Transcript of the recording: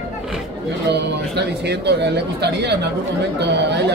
Lo está diciendo, le gustaría en algún momento a él.